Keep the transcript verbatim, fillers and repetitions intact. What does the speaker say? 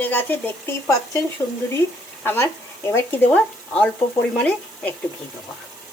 গেছে, দেখতেই পাচ্ছেন সুন্দরী আমার। এবার কি দেবো? অল্প পরিমাণে একটু ঘি দেবো।